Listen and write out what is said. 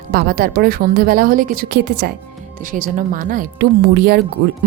বাবা তারপরে সন্ধেবেলা হলে কিছু খেতে চায়, তো সেই জন্য মা না একটু মুড়ি আর গুড়।